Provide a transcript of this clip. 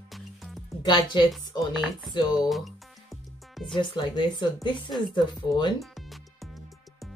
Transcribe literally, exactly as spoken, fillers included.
gadgets on it. So it's just like this. So this is the phone.